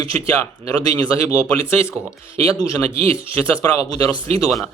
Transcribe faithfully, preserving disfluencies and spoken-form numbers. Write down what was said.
Співчуття родині загиблого поліцейського. І я дуже надіюсь, що ця справа буде розслідувана.